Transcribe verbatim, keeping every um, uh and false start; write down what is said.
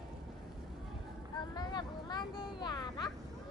엄마가 뭐 만드는지 알아?